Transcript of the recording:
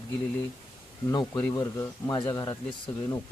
गेलेले नोकरी वर्ग, माझ्या घरातले सगळे नोकरी.